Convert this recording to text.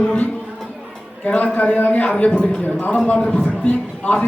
കൂടി കേരളക്കരയാകെ അറിയപ്പെട്ടിരിക്കുകയാണ്. നാടൻ പാട്ടിന്റെ പ്രസക്തി.